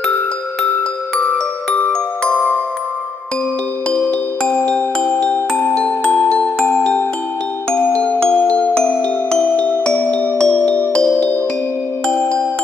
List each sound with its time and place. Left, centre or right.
2.2 s glockenspiel: left
3.9 s music: left
6.8 s glockenspiel: left
7.7 s music: left